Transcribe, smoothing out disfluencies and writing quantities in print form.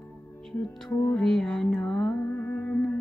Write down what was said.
J'ai trouvé un homme.